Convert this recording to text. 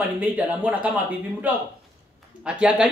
Ni maid, anamuona kama bibi mdogo. Akiangalia.